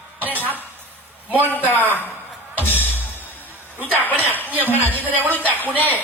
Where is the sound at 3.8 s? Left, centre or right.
Left.